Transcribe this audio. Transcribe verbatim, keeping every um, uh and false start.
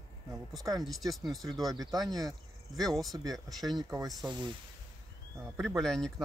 Выпускаем в естественную среду обитания две особи ошейниковой совы. Прибыли они к нам.